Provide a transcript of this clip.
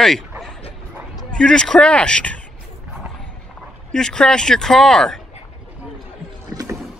Hey, you just crashed. You just crashed your car.